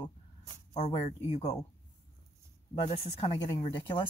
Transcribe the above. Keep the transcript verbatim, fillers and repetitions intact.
Or where you go. But this is kind of getting ridiculous.